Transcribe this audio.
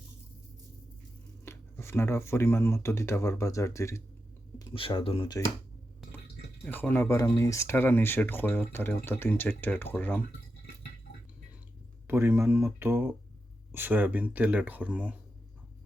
আপনারা পরিমাণ মতো দিতা পারবা যার যার স্বাদ অনুযায়ী। এখন আবার আমি স্টার আনিস এড কয়, তারে ওটা তিন চারটা এড করলাম। পরিমাণ মতো সয়াবিন তেল এড করমু।